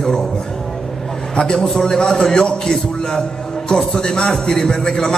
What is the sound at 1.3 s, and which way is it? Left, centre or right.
A man's voice, left.